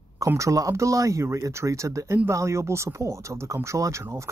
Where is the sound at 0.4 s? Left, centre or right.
Right.